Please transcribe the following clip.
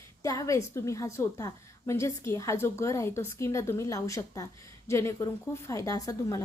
त्यावेळेस तुम्ही हा चोथा म्हणजेच की हा जो गर आहे तो स्किनला तुम्ही लावू शकता, जेणेकरून खूप फायदा असा तुम्हाला.